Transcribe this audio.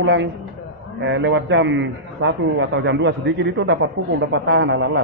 Pulang lewat jam 1 atau jam 2 sedikit itu dapat pukul, dapat tahan alat-alat.